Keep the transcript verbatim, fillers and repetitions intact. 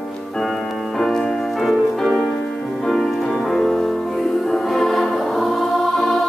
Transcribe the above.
You have all.